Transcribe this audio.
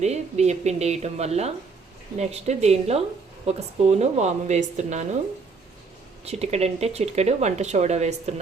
బియ్యపిండి వేయటం వల్ల. నెక్స్ట్ దీనిలో ఒక స్పూను వాము వేస్తున్నాను. చిటికెడంటే చిటికెడు వంట సోడా వేస్తున్నాను.